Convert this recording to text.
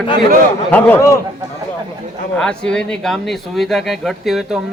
સાંભળો. આ સિવાયની ગામની સુવિધા કઈ ઘટતી હોય તો અમને.